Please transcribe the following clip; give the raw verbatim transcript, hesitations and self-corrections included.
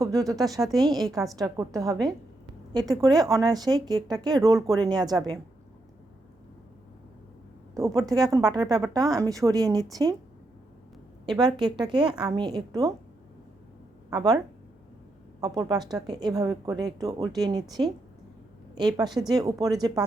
খুব দ্রুততার সাথেই এই কাজটা করতে হবে, এতে করে অনায়াসেই কেকটাকে রোল করে নেওয়া যাবে। তো উপর থেকে এখন বাটার পেপারটা আমি সরিয়ে নিচ্ছি। এবার কেকটাকে আমি একটু আবার অপর পাশটাকে এভাবে করে একটু উল্টিয়ে নিচ্ছি। এই পাশে যে উপরে যে।